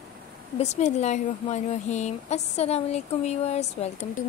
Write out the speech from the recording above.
Bismillahirrahmanirrahim. Assalamu alaikum viewers, welcome to